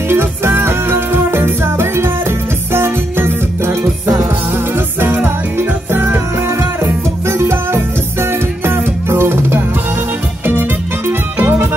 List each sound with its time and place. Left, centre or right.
0.1 s music: right
4.7 s music: right